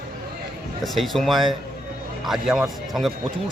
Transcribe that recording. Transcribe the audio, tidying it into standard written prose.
তা সেই সময় আজ আমার সঙ্গে প্রচুর।